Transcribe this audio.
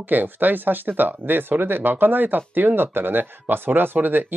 険付帯させてた。で、それで賄えたっていうんだったらね、まあそれはそれでい